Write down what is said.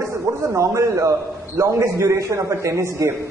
What is the normal longest duration of a tennis game?